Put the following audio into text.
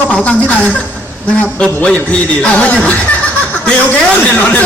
ระเป๋าตังค์ที่ไหนนะครับ เออผมว่าอย่างพี่ดีแล้ว เอาไม่เกี่ยว เดี๋ยวเก ล้อเล่นล้อเล่น